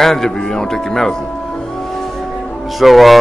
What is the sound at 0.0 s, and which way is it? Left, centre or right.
Music, centre.